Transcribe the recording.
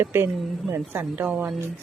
จะเป็นเหมือนสันดอน